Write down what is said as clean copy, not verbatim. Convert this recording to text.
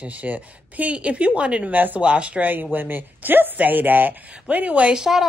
Pete, if you wanted to mess with Australian women, just say that. But anyway, shout out.